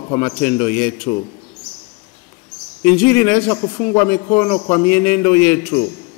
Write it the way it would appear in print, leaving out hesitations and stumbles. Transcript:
Kwa matendo yetu. Injili inaweza kufungwa mikono kwa mienendo yetu.